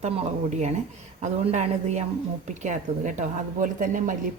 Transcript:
മുളക് പൊടിയാണ്. അതുകൊണ്ടാണ് ഇത് ഞാൻ മൂപ്പിക്കാത്തത് കേട്ടോ. അതുപോലെ തന്നെ മല്ലി.